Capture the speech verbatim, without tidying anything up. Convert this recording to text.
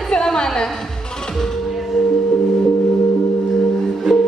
На мене.